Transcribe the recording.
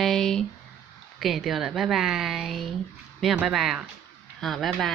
给你丢了，拜拜。没有拜拜啊，好，拜拜。